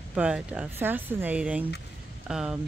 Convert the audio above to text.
But fascinating.